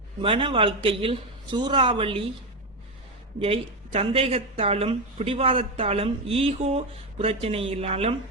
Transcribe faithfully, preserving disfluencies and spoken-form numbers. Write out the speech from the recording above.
மண வாழ்க்கையில் சூறாவளியை சந்தேகத்தாலும் பிடிவாதத்தாலும் ஈகோ பிரச்சனையினாலும்.